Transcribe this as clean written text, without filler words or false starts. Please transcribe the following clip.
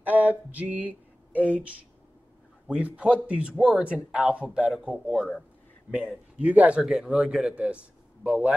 F, G, H. We've put these words in alphabetical order. Man, you guys are getting really good at this. But